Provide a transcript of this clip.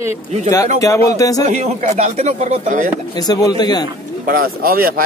क्या बोलते हैं इसे? डालते ना ऊपर को तलवा। इसे बोलते क्या है? बड़ा।